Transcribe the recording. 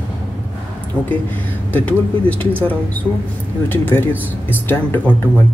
Okay, the dual page steels are also used in various stamped automobile.